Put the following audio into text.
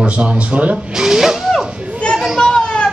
More songs for you. 7 more!